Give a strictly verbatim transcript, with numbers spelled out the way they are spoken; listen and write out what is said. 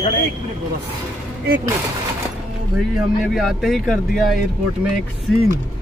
एक मिनट बाबा, एक मिनट। तो भाई हमने अभी आते ही कर दिया एयरपोर्ट में एक सीन।